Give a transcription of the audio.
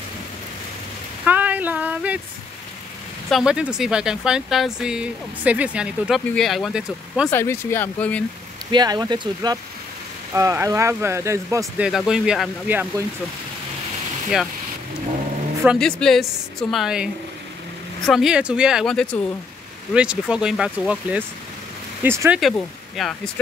I love it. So I'm waiting to see if I can find taxi service yani, to drop me where I wanted to. Once I reach where I'm going, where I wanted to drop, I will have there's bus there that going where I'm going to. Yeah. From this place to my, from here to where I wanted to reach before going back to workplace, it's trackable. Yeah, it's.